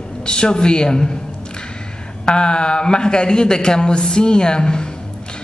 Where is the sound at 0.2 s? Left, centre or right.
Left.